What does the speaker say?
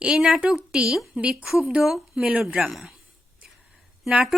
এই নাটকটি বিক্ষুব্ধ মেলোড্রামা। নাটক।